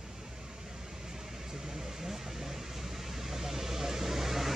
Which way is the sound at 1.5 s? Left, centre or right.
Centre.